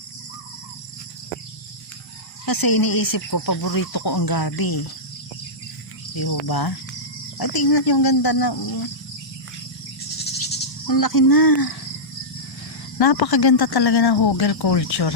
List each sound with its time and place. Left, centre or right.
2.5 s speech: left
6.1 s speech: left
10.8 s speech: left
13.0 s speech: left